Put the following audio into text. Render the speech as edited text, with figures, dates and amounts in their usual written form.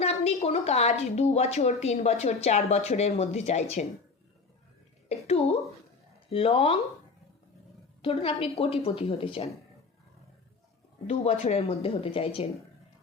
আপনি কোনো কাজ 2 বছর, 3 বছর, 4 বছরের মধ্যে চাইছেন, একটু লং, ধরুন আপনি কোটিপতি হতে চান, 2 বছরের মধ্যে হতে চাইছেন।